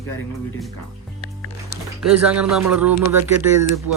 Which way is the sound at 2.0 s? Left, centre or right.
Centre.